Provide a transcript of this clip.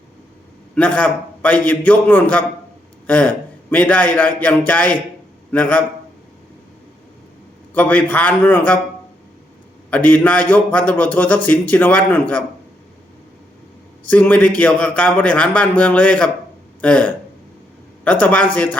นะครับ ไปหยิบยกนู่นครับ ไม่ได้อย่างใจนะครับ ก็ไปพานนู่นครับ อดีตนายกพันตำรวจโททักษิณชินวัตรนู่นครับ ซึ่งไม่ได้เกี่ยวกับการบริหารบ้านเมืองเลยครับ รัฐบาลเศรษฐา